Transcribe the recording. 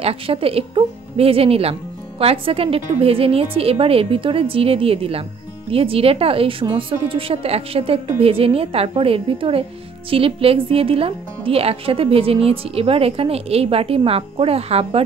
একসাথে একটু ভেজে নিলাম। কয়েক সেকেন্ড একটু ভেজে নিয়েছি। এবার এর ভিতরে জিরে দিয়ে দিলাম। দিয়ে জিরেটা এই সমস্ত কিছুর সাথে একসাথে একটু ভেজে নিয়ে তারপর এর ভিতরে চিলি ফ্লেক্স দিয়ে দিলাম, দিয়ে একসাথে ভেজে নিয়েছি। এবার এখানে এই বাটি মাপ করে হাফ বাটি।